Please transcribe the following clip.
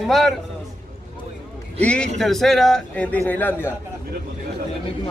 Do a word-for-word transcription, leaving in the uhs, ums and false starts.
Mar y tercera en Disneylandia.